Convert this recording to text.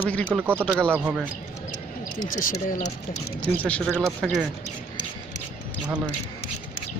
বিক্রি করলে কত টাকা লাভ হবে? 300-400 টাকা লাভ থাকে। 300-400 টাকা লাভ থাকে, ভালোই।